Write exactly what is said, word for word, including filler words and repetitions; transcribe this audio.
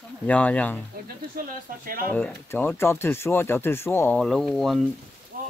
Ya ya. Ờ, cho cho thứ số, cho thứ số là.